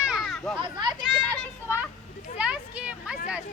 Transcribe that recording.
А знаєте, які наші слова? Сяськи, масяськи.